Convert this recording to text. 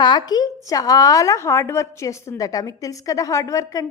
కాకి చాలా hard work చేస్తుందట. మీకు తెలుసు కదా హార్డ్ వర్క్ అంటే.